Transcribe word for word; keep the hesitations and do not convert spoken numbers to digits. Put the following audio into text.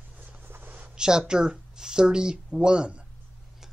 Chapter thirty-one.